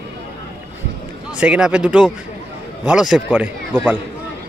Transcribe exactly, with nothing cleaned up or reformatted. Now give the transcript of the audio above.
Second হাফে দুটো ভালো সেভ করে গোপাল।